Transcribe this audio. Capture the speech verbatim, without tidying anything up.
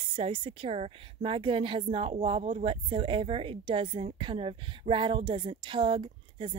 So secure. My gun has not wobbled whatsoever. It doesn't kind of rattle, doesn't tug, doesn't.